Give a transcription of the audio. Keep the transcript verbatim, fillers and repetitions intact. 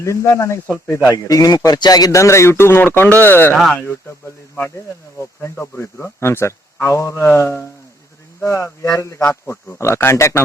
ಅಲ್ಲಿಂದ ನನಗೆ ಸ್ವಲ್ಪ ಇದಾಗಿದೆ. ಈಗ ನಿಮ್ಗೆ ಪರಿಚಯ ಆಗಿದ್ದಂದ್ರ ಯೂಟ್ಯೂಬ್ ನೋಡ್ಕೊಂಡು. ಹಾ, ಯೂಟ್ಯೂಬ್ ಅಲ್ಲಿ ಇದ್ ಮಾಡಿ ಫ್ರೆಂಡ್ ಒಬ್ರು ಇದ್ರು. ಹ್ಞೂ ಸರ್. ಅವ್ರ ಇದರಿಂದ we are L ಹಾಕೊಟ್ರು. ಅಲ್ಲ, ಕಾಂಟ್ಯಾಕ್ಟ್.